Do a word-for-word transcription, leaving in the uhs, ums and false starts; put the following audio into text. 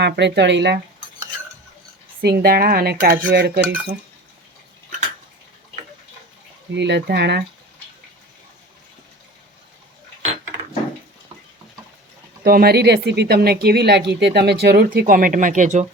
આપણે તળેલા સિંગદાણા અને કાજુ એડ કરીશું, લીલા ધાણા. તો અમારી રેસીપી તમને કેવી લાગી તે તમે જરૂરથી કોમેન્ટમાં કહેજો.